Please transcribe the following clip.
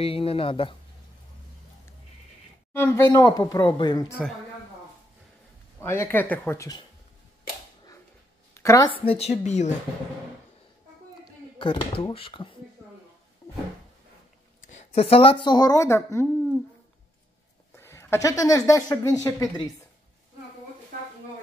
І не треба. Нам вино попробуємо це. А яке ти хочеш? Красне чи біле? Картошка. Це салат з огорода? А чого ти не ждеш, щоб він ще підріс?